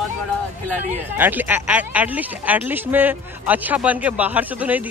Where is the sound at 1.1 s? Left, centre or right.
Centre.